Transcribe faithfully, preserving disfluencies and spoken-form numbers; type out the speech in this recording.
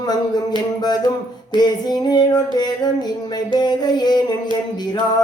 அங்கும் என்பதும் பேசினேனோர் பேதம் இன்மை பேத ஏனென் எம்பிரான்.